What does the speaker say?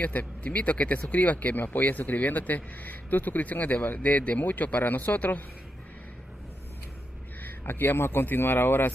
Te invito a que te suscribas, que me apoyes suscribiéndote. Tu suscripción es de mucho para nosotros. Aquí vamos a continuar ahora.